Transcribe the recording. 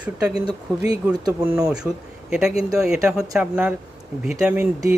ওষুধটা কিন্তু খুবই গুরুত্বপূর্ণ ওষুধ। এটা হচ্ছে আপনার ভিটামিন ডি।